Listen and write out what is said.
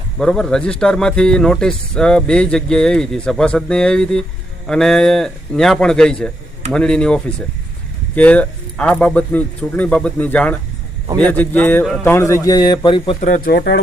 બરોબર, રજિસ્ટ્રારમાંથી નોટિસ બે જગ્યાએ આવી હતી, સભાસદને આવી હતી અને ત્યાં પણ ગઈ છે મંડળીની ઓફિસે, કે આ બાબતની ચૂંટણી બાબતની જાણ બે જગ્યાએ, ત્રણ જગ્યાએ પરિપત્ર ચોંટાડવા.